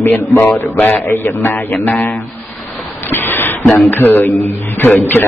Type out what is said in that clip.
មានបរិវារអីយ៉ាងណាយ៉ាងណា នឹងឃើញច្រើន។